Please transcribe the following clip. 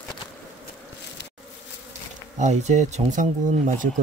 아, 이제 정상군 맞을 거.